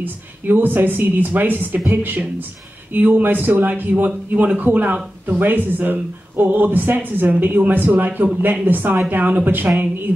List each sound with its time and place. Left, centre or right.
0.0 s speech: right